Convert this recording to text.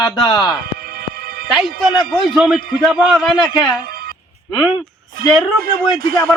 দাদা, তাই তো না কই জমিত খুঁজে পাওয়া যায় না কে? হুম, সের উপরে বই থেকে আবার।